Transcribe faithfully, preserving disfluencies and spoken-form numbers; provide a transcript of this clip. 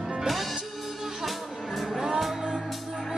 Back to the howling, howling.